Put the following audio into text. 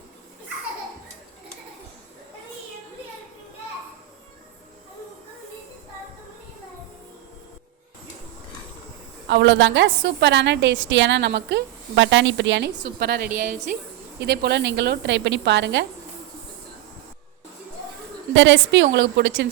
அவ்வளோதாங்க, சூப்பரான டேஸ்டியான நமக்கு பட்டாணி பிரியாணி சூப்பராக ரெடி ஆயிடுச்சு. இதே போல் நீங்களும் ட்ரை பண்ணி பாருங்கள். இந்த ரெசிபி உங்களுக்கு பிடிச்சிருந்துச்சுன்னா.